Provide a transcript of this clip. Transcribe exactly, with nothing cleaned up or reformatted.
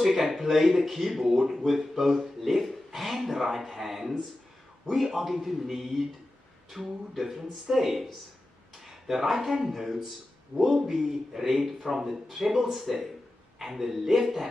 We can play the keyboard with both left and right hands. We are going to need two different staves. The right hand notes will be read from the treble stave and the left hand